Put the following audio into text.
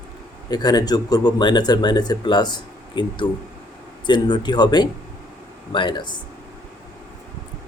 এখানে যোগ করব মাইনাসের মাইনাসে প্লাস, কিন্তু চিহ্নটি হবে মাইনাস।